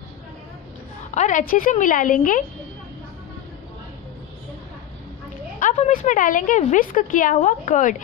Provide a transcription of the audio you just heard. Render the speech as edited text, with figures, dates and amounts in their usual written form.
और अच्छे से मिला लेंगे। अब हम इसमें डालेंगे विस्क किया हुआ कर्ड।